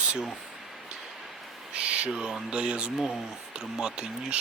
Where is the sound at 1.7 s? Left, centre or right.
Right.